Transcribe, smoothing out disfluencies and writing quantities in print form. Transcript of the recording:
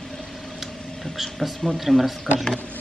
Так что посмотрим, расскажу.